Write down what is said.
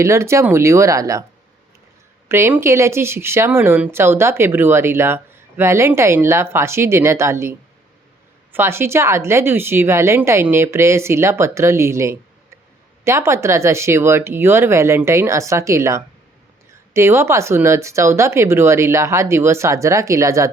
जेलरच्या मुलीवर आला. प्रेम केल्याची शिक्षा म्हणून 14 फेब्रुवारीला व्हॅलेंटाईनला फाशी देण्यात आली. फाशीच्या आदल्या दिवशी व्हॅलेंटाईनने प्रेयसीला पत्र लिहिले. त्या पत्राचा शेवट your Valentine असा केला. तेव्हापासूनच 14 फेब्रुवारीला हा दिवस साजरा केला जातो.